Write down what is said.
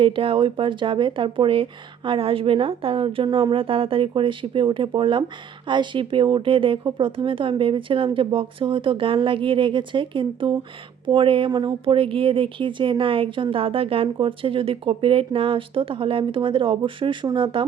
এটা ওই পার যাবে, তারপরে আর আসবে না। তার জন্য আমরা তাড়াতাড়ি করে শিপে উঠে পড়লাম। আর শিপে উঠে দেখো, প্রথমে তো আমি ভেবেছিলাম যে বক্সে হয়তো গান লাগিয়ে রেখেছে, কিন্তু পরে মানে উপরে গিয়ে দেখি যে না, একজন দাদা গান করছে। যদি কপিরাইট না আসতো তাহলে আমি তোমাদের অবশ্যই শোনাতাম।